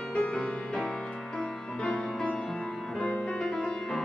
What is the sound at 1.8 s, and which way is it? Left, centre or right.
Music, left.